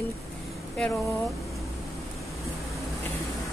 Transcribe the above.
Pero